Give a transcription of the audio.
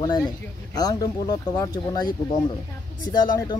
Bonai ne. Alangtum pulo tovar chebonaiji pubomlo. Sita alanglitum.